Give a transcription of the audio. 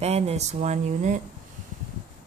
Band is 1 unit.